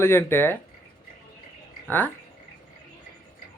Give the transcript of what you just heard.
అంటే? ఆ?